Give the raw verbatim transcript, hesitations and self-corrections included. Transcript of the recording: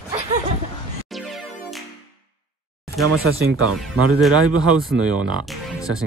山写真館、まるでライブハウスのような写真。